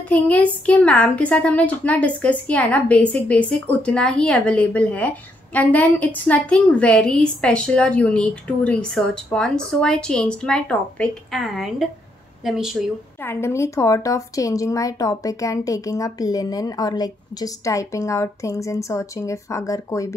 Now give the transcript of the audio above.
Thing is कि ma'am के साथ हमने जितना डिस्कस किया है ना, बेसिक बेसिक उतना ही अवेलेबल है, and then it's nothing very special or unique to Researchbond. So I changed my topic and let me show you. Randomly thought of changing my topic and taking up linen or like just typing out things and searching if अगर कोई भी।